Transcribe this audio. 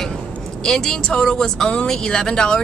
Ending total was only $11.